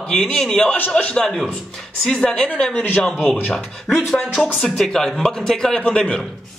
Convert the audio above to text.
Yeni yeni yavaş yavaş ilerliyoruz. Sizden en önemli ricam bu olacak. Lütfen çok sık tekrar yapın. Bakın tekrar yapın demiyorum.